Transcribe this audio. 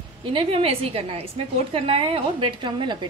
इन्हें भी हमें ऐसे ही करना है, इसमें कोट करना है और ब्रेड क्रम्ब में लपेटना।